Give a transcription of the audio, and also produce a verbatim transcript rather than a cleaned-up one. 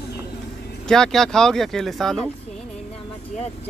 क्या क्या खाओगे अकेले सालू?